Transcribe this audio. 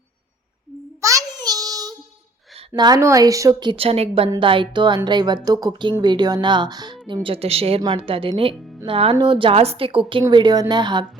ಬನ್ನಿ. ನಾನು ಐಶು ಕಿಚನಿಗೆ ಬಂದಾಯಿತು. ಅಂದರೆ ಇವತ್ತು ಕುಕ್ಕಿಂಗ್ ವಿಡಿಯೋನ ನಿಮ್ಮ ಜೊತೆ ಶೇರ್ ಮಾಡ್ತಾ ಇದ್ದೀನಿ. ನಾನು ಜಾಸ್ತಿ ಕುಕ್ಕಿಂಗ್ ವಿಡಿಯೋನೇ.